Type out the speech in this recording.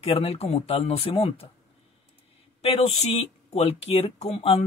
Kernel como tal no se monta. Pero sí cualquier comando.